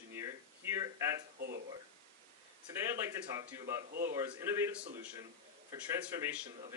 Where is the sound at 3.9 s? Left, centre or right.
Right.